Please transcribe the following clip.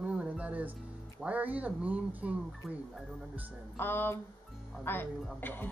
Moon, and that is, why are you the meme king queen? I don't understand. I'm